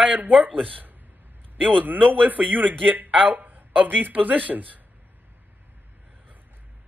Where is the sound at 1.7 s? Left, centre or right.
Right.